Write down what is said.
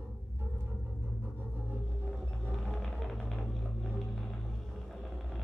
(no speech)